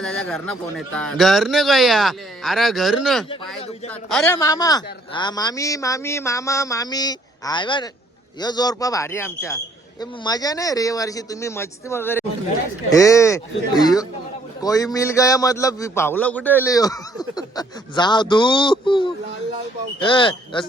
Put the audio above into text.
त्याच्या घरनं फोन येतात. घर न काय? अरे घर न. पाय दुखतात. अरे मामा, हा मामी मामी मामा मामी आहे बरं. यो जोरपा भारी आमच्या. हे मजा नाही रे वर्षी तुम्ही मस्ती वगैरे. हे कोई मिल गया मतलब पावला कुठे आले यो जादू ए.